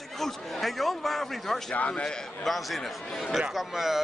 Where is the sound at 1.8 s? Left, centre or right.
Left.